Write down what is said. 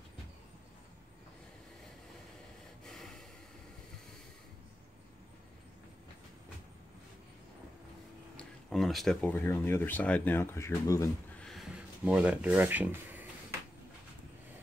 I'm going to step over here on the other side now because you're moving more that direction.